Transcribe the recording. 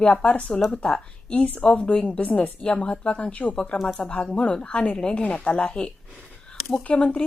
व्यापार सुलभता, ease of doing business या महत्वाकांक्षी उपक्रमाचा भाग म्हणून हा निर्णय घेण्यात आला आहे. मुख्यमंत्री.